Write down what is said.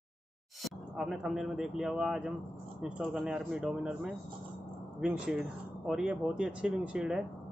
आपने थंबनेल में देख लिया होगा, आज हम इंस्टॉल करने आ रहे अपनी डोमिनर में विंग शील्ड, और ये बहुत ही अच्छी विंग शील्ड है।